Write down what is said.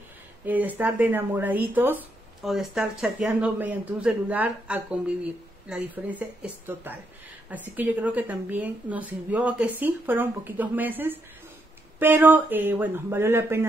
De estar de enamoraditos o de estar chateando mediante un celular a convivir. La diferencia es total. Así que yo creo que también nos sirvió, aunque sí, fueron poquitos meses, pero bueno, valió la pena.